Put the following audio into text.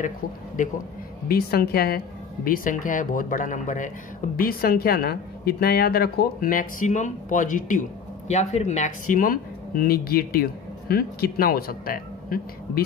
रखो। देखो 20 संख्या है, 20 संख्या है, बहुत बड़ा नंबर है। 20 संख्या ना इतना याद रखो, मैक्सिमम पॉजिटिव या फिर मैक्सिमम निगेटिव कितना हो सकता है, 20।